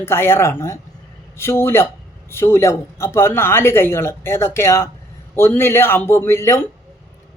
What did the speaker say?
കയറാണ്, ശൂലവും. അപ്പോൾ 4 കൈകൾ ഏതൊക്കെയാ? ഒന്നിൽ അമ്പും വില്ലും.